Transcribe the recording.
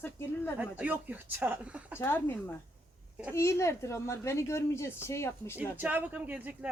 Gelirler mi acaba? Yok yok, çağırma. Çağırmayayım mı? İyilerdir onlar. Beni görmeyeceğiz şey yapmışlardır. İyi, çağır bakalım, gelecekler.